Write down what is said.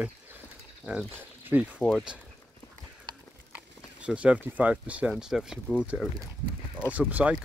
And 3/4, so 75% Staffordshire Bull Terrier. Also Psycho.